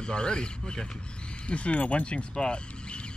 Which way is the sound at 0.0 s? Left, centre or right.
Left.